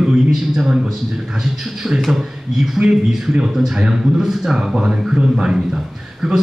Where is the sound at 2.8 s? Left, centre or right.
Centre.